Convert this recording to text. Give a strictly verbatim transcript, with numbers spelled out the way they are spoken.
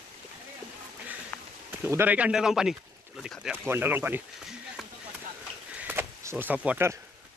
उधर है क्या अंडरग्राउंड पानी? चलो, दिखाते हैं आपको अंडरग्राउंड पानी, source of water.